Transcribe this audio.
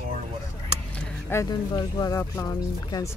Edinburgh वाला plan cancel.